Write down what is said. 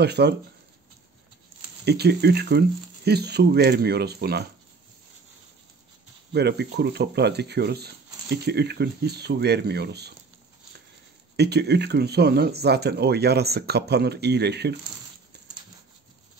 Arkadaşlar 2-3 gün hiç su vermiyoruz buna. Böyle bir kuru toprağa dikiyoruz. 2-3 gün hiç su vermiyoruz. 2-3 gün sonra zaten o yarası kapanır, iyileşir.